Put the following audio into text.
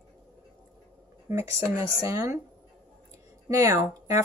Mixing this in. Now,